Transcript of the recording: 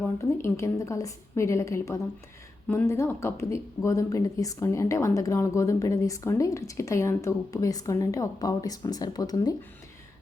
బాగుంటుంది. ఇంకెందుకు ఆలస్యం, వీడియోలోకి వెళ్ళిపోదాం. ముందుగా ఒక కప్పు గోధుమ పిండి తీసుకోండి. అంటే 100 గ్రాముల గోధుమ పిండి తీసుకోండి. రుచికి తగినంత ఉప్పు వేసుకోండి. అంటే ఒక పావు టీ స్పూన్ సరిపోతుంది.